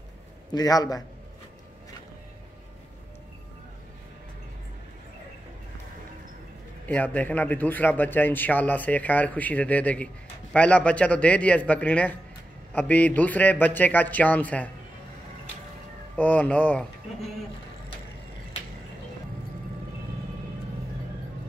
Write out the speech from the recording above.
निहाल भाई ये आप देखें ना, अभी दूसरा बच्चा इंशाअल्लाह से खैर खुशी से दे देगी। पहला बच्चा तो दे दिया इस बकरी ने, अभी दूसरे बच्चे का चांस है। Oh no.